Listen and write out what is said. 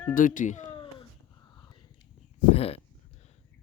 দুইটি। হ্যাঁ।